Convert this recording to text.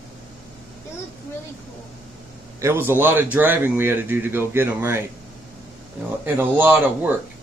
They look really cool. It was a lot of driving we had to do to go get them, right? You know, and a lot of work.